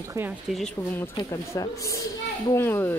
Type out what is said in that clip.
Hein, c'était juste pour vous montrer comme ça. Bon,